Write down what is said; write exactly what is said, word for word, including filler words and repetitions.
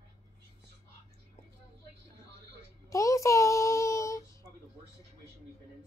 Daisy! Probably the worst situation we've been in.